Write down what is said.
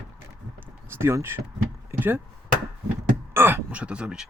Zdjąć. Idzie? Muszę to zrobić.